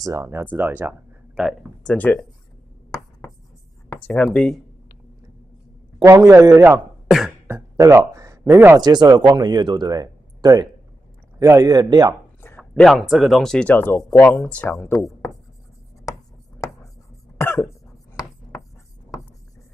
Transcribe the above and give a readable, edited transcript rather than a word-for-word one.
是啊，你要知道一下。来，正确。请看 B，光越来越亮，代表每秒接收的光能越多，对不对？对，越来越亮，亮这个东西叫做光强度。